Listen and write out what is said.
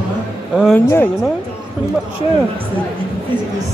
And yeah, you know, pretty much, yeah.